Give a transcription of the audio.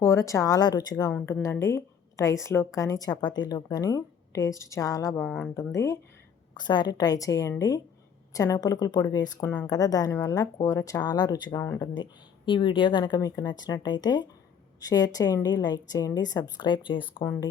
కూర చాలా రుచిగా ఉంటుందండి. రైస్లో కానీ చపాతీలో కానీ టేస్ట్ చాలా బాగుంటుంది. ఒకసారి ట్రై చేయండి. శనగపలుకుల పొడి వేసుకున్నాం కదా, దానివల్ల కూర చాలా రుచిగా ఉంటుంది. ఈ వీడియో కనుక మీకు నచ్చినట్టయితే షేర్ చేయండి, లైక్ చేయండి, సబ్స్క్రైబ్ చేసుకోండి.